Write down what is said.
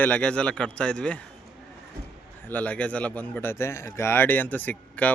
Luggage ಎಲ್ಲ ಕಟ್ತಾ ಇದ್ವಿ, ಎಲ್ಲ ಲಗೇಜ್ ಎಲ್ಲ ಬಂದ್ಬಿಟ್ಟೈತೆ. ಗಾಡಿ ಅಂತೂ ಸಿಕ್ಕ.